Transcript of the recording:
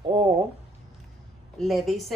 O le dice.